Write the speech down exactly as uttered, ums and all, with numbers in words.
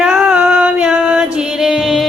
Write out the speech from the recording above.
આવ્યા રે.